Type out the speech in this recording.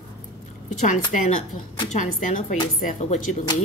You're trying to stand up. You're trying to stand up for yourself, for what you believe.